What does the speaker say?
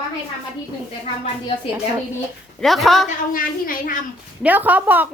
ว่าให้ทำอาทิตย์หนึ่งแต่ทำวันเดียวเสร็จแล้วทีนี้ เดี๋ยวขอ แล้วเราจะเอางานที่ไหนทำ เดี๋ยวขอบอก